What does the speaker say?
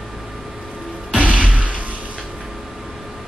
(no speech)